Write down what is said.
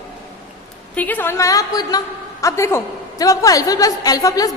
ठीक है, समझ में आया आपको इतना? अब देखो, जब आपको अल्फा प्लस।